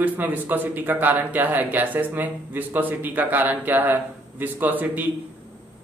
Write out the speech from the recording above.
में विस्कोसिटी का कारण क्या है, गैसेस में विस्कोसिटी का कारण क्या है, विस्कोसिटी।